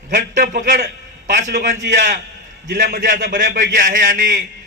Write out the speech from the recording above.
घट्ट पकड 5 लोकांची या जिल्ह्यामध्ये आता बऱ्यापैकी आहे आणि.